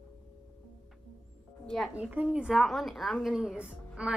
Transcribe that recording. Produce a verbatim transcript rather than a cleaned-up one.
Yeah, you can use that one, and I'm gonna use my